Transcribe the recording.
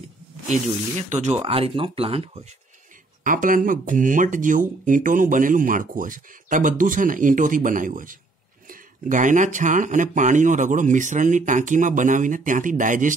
એ જોઈ લઈએ. તો જો આ રીતનો પ્લાન્ટ હોય છે. આ પ્લાન્ટમાં ઘુમ્મટ જેવું ઈંટોનું બનેલું માળખું હોય છે. તો આ બધું છે ને ઈંટોથી બનાવ્યું હોય છે. ગાયના છાણ અને પાણીનો રગડો મિશ્રણની ટાંકીમાં બનાવીને ત્યાંથી ડાયજેસ્ટ.